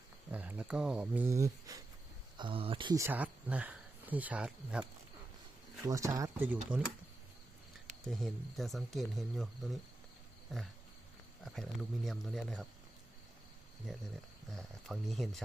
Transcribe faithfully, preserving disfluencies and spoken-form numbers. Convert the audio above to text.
อ่าแล้วก็มี เอ่อที่ชาร์จนะที่ชาร์จนะครับ ตัวชาร์จจะอยู่ตรงนี้ จะเห็นจะสังเกตเห็นอยู่ตรงนี้ อ่า แผ่นอลูมิเนียมตัวเนี้ยนะครับ เนี่ยตัวเนี้ยอ่าฝั่งนี้เห็นชัด